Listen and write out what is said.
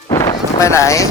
ไปไหน